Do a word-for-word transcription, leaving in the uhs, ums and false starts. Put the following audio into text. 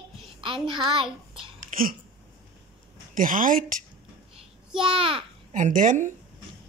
And hide. They hide? Yeah. And then?